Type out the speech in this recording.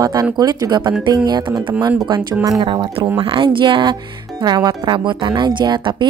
Perawatan kulit juga penting ya teman-teman, bukan cuma ngerawat rumah aja, ngerawat perabotan aja, tapi